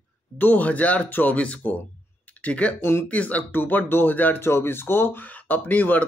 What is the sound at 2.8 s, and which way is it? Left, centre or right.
Speech, left.